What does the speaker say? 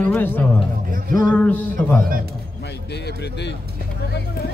Restaurant, George Zavala. My day every day.